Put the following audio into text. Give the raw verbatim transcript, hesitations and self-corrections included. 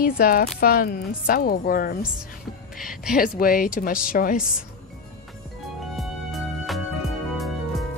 These are fun sour worms. There's way too much choice.